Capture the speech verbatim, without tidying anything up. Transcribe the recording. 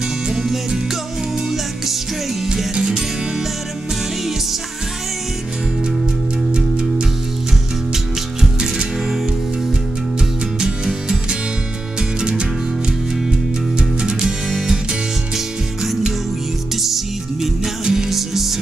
I won't let go like a stray yet. Never let him out of your sight. I know you've deceived me, now here's a